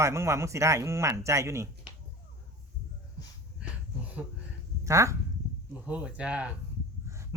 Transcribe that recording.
มึงว่ามึงสิได้อยู่ มึงมั่นใจอยู่นี่ ฮะ บ่ฮู้จ้า